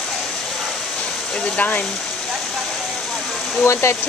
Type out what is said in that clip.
There's a dime. You want that too?